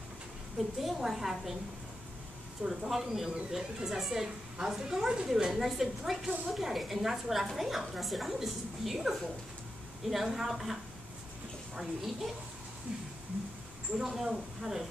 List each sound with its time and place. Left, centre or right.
0.7 s a woman's voice: centre
2.6 s speech: centre
2.9 s a woman's voice: centre
14.1 s a woman's voice: centre